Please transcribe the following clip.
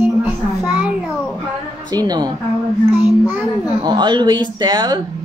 And follow. Sino? Kay Mami. Oh, always tell.